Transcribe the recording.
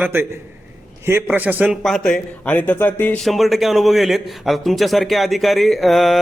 राहतंय हे प्रशासन पाहतंय आणि त्याचा ती 100% अनुभव गेलेत. आता तुमच्यासारखे अधिकारी.